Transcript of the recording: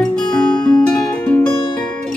(no speech)